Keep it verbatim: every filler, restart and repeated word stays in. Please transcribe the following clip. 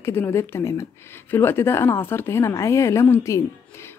انه داب تماما. في الوقت ده أنا عصرت هنا معايا ليمونتين.